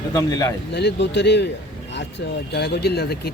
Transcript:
जमलेलं आहे. ललित भाऊ, तरी आज जळगाव जिल्ह्याचा किती?